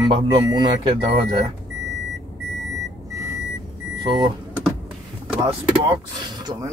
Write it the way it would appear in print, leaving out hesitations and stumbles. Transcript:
ভাবলাম ওনাকে দেওয়া যায়। So last box, চলেন।